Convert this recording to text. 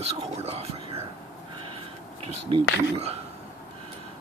This cord off of here. Just need to.